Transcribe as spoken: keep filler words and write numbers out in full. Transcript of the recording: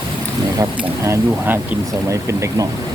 นี่ครับหม้องหาอยู่หากินสมัยเป็นเด็กน้อย